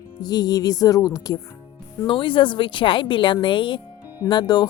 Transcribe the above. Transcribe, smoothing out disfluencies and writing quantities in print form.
її візерунків. Ну і зазвичай біля неї надовго.